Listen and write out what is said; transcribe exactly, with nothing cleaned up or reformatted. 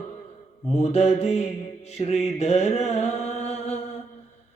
ಮುದದಿ Shridhara.